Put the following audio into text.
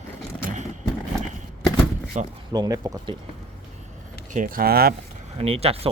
นะ ก็ลงได้ปกติ โอเคครับ อันนี้จัดส่ง